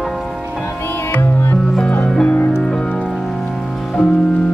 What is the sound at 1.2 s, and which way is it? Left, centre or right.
Music, left.